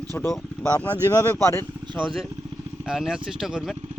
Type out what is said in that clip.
ছোট বা আপনারা যেভাবে পারেন সহজে নেওয়ার চেষ্টা করবেন।